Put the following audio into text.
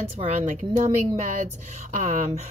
We're on like numbing meds.